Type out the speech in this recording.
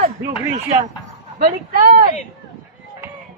Blue green siya. Baliktad!